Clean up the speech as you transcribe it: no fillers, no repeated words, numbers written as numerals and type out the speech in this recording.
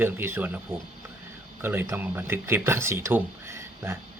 รื่องที่สุวรรณภูมิ ก็เลยต้องมาบันทึกคลิปตอน4 ทุ่มนะ